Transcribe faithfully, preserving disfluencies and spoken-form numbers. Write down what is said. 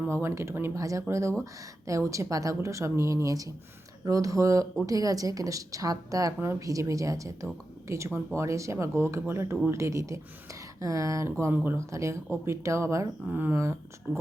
ভগবানকে একটুখানি ভাজা করে দেবো, তাই উচ্ছে পাতাগুলো সব নিয়ে নিয়েছি। রোদ হয়ে উঠে গেছে, কিন্তু ছাদটা এখনও ভিজে ভিজে আছে। তো কিছুক্ষণ পর এসে আবার গৌকে বললো একটু উল্টে দিতে গমগুলো, তাহলে ও পিঠটাও আবার।